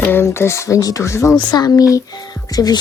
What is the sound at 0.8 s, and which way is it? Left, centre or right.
Speech, left.